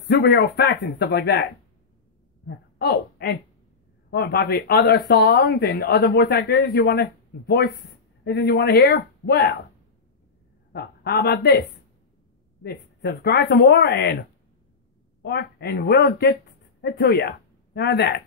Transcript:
Superhero facts and stuff like that. Oh, and possibly other songs and other voice actors you want to hear? Well, how about this? This subscribe some more and we'll get it to you. Now that.